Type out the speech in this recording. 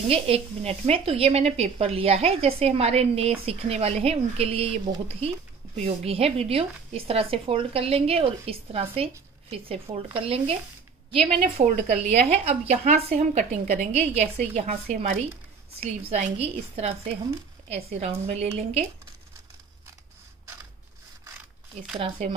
1 minute में। तो ये मैंने पेपर लिया है, जैसे हमारे नए सीखने वाले हैं उनके लिए ये बहुत ही उपयोगी है वीडियो। इस तरह से फोल्ड कर लेंगे और इस तरह से फिर से फोल्ड कर लेंगे। ये मैंने फोल्ड कर लिया है। अब यहाँ से हम कटिंग करेंगे। जैसे यहाँ से हमारी स्लीव्स आएंगी, इस तरह से हम ऐसे राउंड में ले लेंगे। इस तरह से।